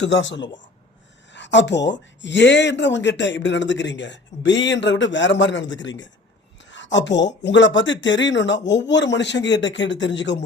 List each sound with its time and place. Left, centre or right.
0.0 s speech: left